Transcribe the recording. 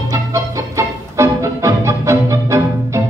(no speech)